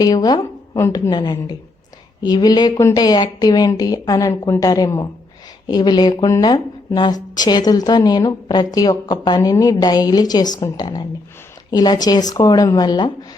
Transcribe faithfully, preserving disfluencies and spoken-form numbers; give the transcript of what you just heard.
యాక్టివ్గా ఉంటున్నానండి. ఇవి లేకుంటే యాక్టివ్ ఏంటి అని అనుకుంటారేమో. ఇవి లేకుండా నా చేతులతో నేను ప్రతి ఒక్క పనిని డైలీ చేసుకుంటానండి. ఇలా చేసుకోవడం వల్ల.